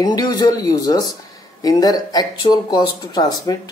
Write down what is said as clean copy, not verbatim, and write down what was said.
Individual users in their actual cost to transmit.